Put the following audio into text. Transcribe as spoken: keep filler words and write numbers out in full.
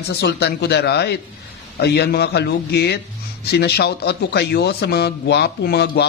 Sa Sultan Kudarat. Ayan mga kalugit, sina-shoutout ko kayo sa mga gwapo, mga gwapo.